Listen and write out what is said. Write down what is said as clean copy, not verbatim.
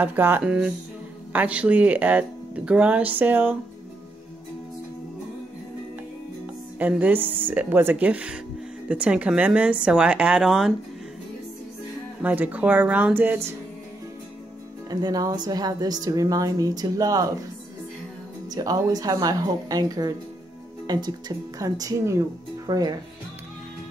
I've gotten actually at the garage sale. And this was a gift, the Ten Commandments. So I add on my decor around it. And then I also have this to remind me to love, to always have my hope anchored, and to continue prayer.